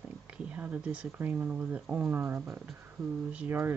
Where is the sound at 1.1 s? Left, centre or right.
Right.